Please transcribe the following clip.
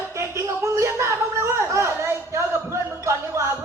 เก่งจริงกับมึงเลี้ยงหน้าเขาเลยเว้ย ได้เลยเจอกับเพื่อนมึงก่อนดีกว่า